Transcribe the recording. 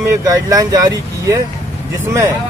एक गाइडलाइन जारी की है जिसमें।